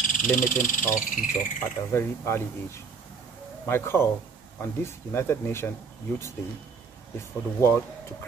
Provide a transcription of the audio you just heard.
limiting our future at a very early age. My call on this United Nations Youth Day is for the world to